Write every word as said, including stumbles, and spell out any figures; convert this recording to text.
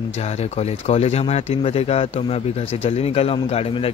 जा रहे college. College हमारा तीन बजे का, तो मैं अभी घर से जल्दी निकला हूँ। गाड़ी में।